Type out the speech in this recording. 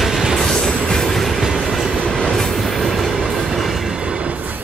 (no speech)